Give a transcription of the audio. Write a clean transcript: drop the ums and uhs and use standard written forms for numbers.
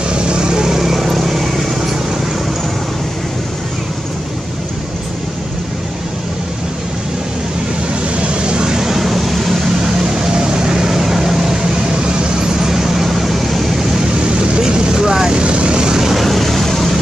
The baby cry.